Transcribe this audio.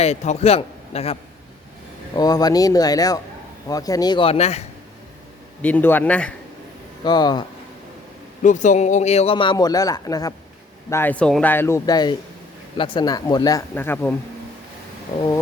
ท้องเครื่องนะครับ โอ้วันนี้เหนื่อยแล้ว พอแค่นี้ก่อนนะ ดินด่วนนะ ก็ รูปทรงองค์เอวก็มาหมดแล้วล่ะนะครับ ได้ทรงได้รูปได้ ลักษณะหมดแล้วนะครับผม โอ้